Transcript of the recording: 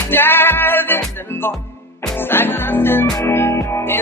Dead and gone. It's like nothing.